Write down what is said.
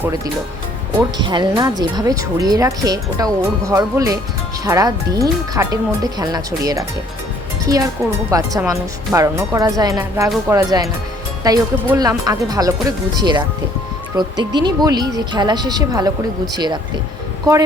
করে দিল। ওর খেলনা যেভাবে ছড়িয়ে রাখে, ওটা ওর ঘর বলে সারা দিন খাটের মধ্যে খেলনা ছড়িয়ে রাখে। কী আর করবো, বাচ্চা মানুষ, বারণও করা যায় না, রাগও করা যায় না। তাই ওকে বললাম আগে ভালো করে গুছিয়ে রাখতে। প্রত্যেক দিনই বলি যে খেলা শেষে ভালো করে গুছিয়ে রাখতে, করে।